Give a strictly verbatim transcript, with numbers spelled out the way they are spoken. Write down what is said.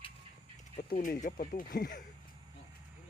ประตูนี่กับประตู